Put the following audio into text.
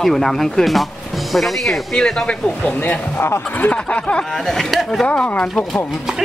หิวน้ำทั้งคืนเนาะไม่ต้องสืบ พี่เลยต้องไปปลูกผมเนี่ย อ๋อ ไม่ต้องของร้านปลุกผม